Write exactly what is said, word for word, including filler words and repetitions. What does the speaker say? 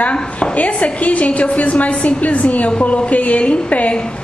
Tá? Esse aqui, gente, eu fiz mais simplesinho, eu coloquei ele em pé.